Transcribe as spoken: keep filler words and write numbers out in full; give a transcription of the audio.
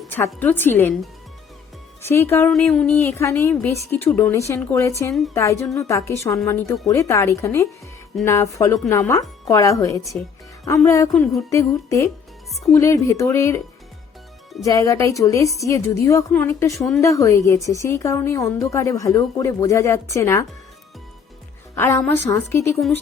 ছাত্র ছিলেন, সেই কারণে উনি এখানে বেশ কিছু ডোনেশন করেছেন, তাই জন্য তাকে সম্মানিত করে তার এখানে না ফলকনামা করা হয়েছে। আমরা এখন ঘুরতে ঘুরতে স্কুলের ভেতরের জায়গাটায় চলে এসেছি। যদিও এখন অনেকটা সন্ধ্যা হয়ে গেছে, সেই কারণে অন্ধকারে ভালো করে বোঝা যাচ্ছে না। আর আমার সাংস্কৃতিক অনুষ্ঠান।